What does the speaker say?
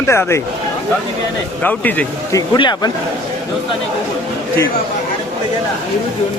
कोणतं दादा हे? गावठीचे. ठीक. कुठले आपण? ठीक.